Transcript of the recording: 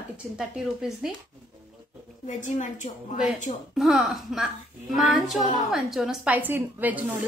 ఇచ్చింది 30 రూపీస్ది. వెజ్ మంచో. మాంచోనో మంచోనో spicy veg noodles.